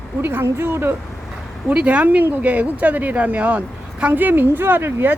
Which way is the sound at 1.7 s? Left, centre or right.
Centre.